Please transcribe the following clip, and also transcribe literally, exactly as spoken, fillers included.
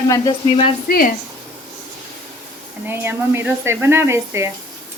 દસમી વાર છે અને અહીંયા મમ્મી રસોઈ બનાવે છે.